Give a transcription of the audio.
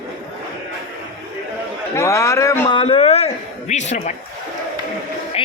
वा रे माले. 20 रुपये.